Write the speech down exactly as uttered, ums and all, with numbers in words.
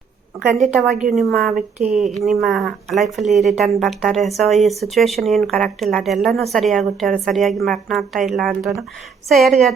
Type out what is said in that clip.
ಖಂಡಿತವಾಗಿಯೂ ನಿಮ್ಮ ವ್ಯಕ್ತಿ ನಿಮ್ಮ ಲೈಫಲ್ಲಿ ರಿಟರ್ನ್ ಬರ್ತಾರೆ. ಸೊ ಈ ಸಿಚುವೇಶನ್ ಏನು ಕರೆಕ್ಟ್ ಇಲ್ಲ, ಅದೆಲ್ಲನೂ ಸರಿಯಾಗುತ್ತೆ. ಅವರು ಸರಿಯಾಗಿ ಮಾತನಾಡ್ತಾ ಇಲ್ಲ ಅಂದ್ರೂ. ಸೊ ಯಾರಿಗಾದ್ರೂ.